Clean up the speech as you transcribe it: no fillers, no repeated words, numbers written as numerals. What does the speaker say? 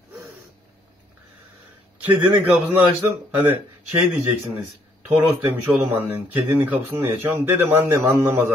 Kedinin kapısını açtım. Hani şey diyeceksiniz. Toros demiş oğlum annen. Kedinin kapısını niye açıyorsun? Dedim annem anlamaz.